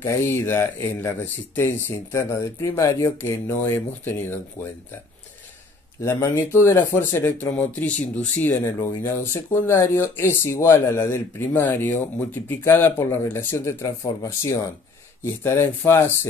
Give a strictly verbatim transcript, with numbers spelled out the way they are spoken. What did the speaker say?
Caída en la resistencia interna del primario que no hemos tenido en cuenta. La magnitud de la fuerza electromotriz inducida en el bobinado secundario es igual a la del primario multiplicada por la relación de transformación y estará en fase.